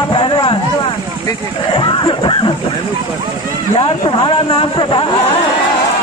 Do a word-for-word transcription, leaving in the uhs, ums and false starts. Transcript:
पहलवान यार तुम्हारा नाम तो।